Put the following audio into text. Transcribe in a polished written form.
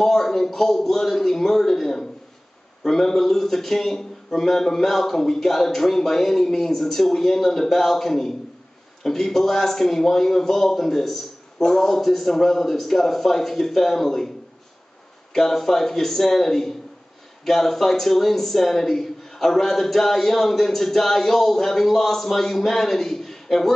Martin and cold-bloodedly murdered him. Remember Luther King? Remember Malcolm? We got a dream by any means until we end on the balcony. And people asking me, why are you involved in this? We're all distant relatives, gotta fight for your family. Gotta fight for your sanity. Gotta fight till insanity. I'd rather die young than to die old, having lost my humanity. And we're